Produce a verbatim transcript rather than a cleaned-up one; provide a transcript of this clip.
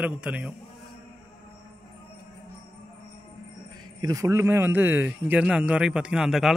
குப்தனையும். இது ஃபுல்லுமே வந்து இங்கேருந்து அங்கே வரைக்கும் பார்த்தீங்கன்னா அந்த கால.